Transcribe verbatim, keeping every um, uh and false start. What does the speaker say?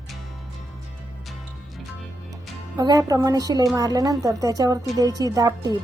बघा, याप्रमाणे शिलाई मारल्यानंतर त्याच्यावरती द्यायची दापटी.